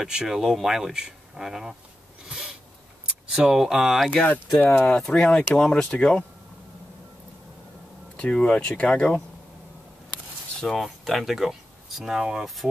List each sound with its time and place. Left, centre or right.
0.0 s speech: centre
3.3 s speech: centre
4.7 s speech: centre
5.0 s speech: centre
8.2 s speech: centre
10.6 s speech: centre